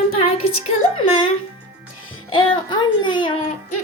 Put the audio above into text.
Parka çıkalım mı? Anne ya.